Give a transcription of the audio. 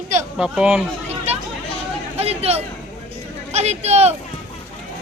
Bapan. Aditya, Aditya.